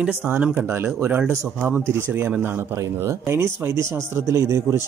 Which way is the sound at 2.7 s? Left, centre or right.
Right.